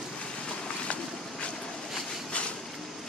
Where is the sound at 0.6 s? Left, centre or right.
Left.